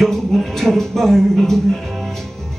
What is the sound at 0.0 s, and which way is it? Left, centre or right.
Speech, centre.